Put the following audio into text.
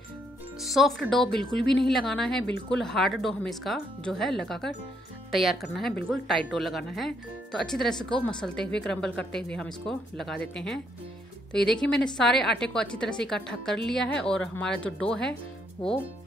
Soft dough बिल्कुल भी नहीं लगाना है, बिल्कुल हार्ड डो हमें इसका जो है लगाकर तैयार करना है, बिल्कुल टाइट डो लगाना है। तो अच्छी तरह से इसको मसलते हुए, क्रम्बल करते हुए हम इसको लगा देते हैं। तो ये देखिए मैंने सारे आटे को अच्छी तरह से इकट्ठा कर लिया है और हमारा जो डो है वो